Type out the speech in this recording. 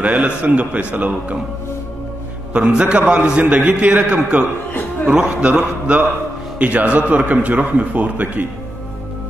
جبرائیل څنګه فیصله وکم؟ پر مځکه باندې زندگی تیره کم که روح د اجازت ورکم چې روح مې پورته کړي؟